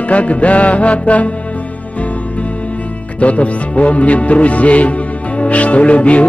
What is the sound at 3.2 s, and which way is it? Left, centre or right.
Music, left.